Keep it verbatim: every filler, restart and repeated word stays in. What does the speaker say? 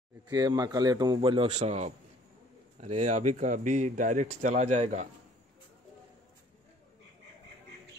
देखिए माँ काली automobile workshop. अरे अभी का अभी डायरेक्ट चला जाएगा।